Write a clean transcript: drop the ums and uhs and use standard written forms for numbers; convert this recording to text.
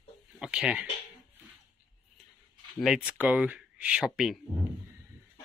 Okay. Let's go shopping.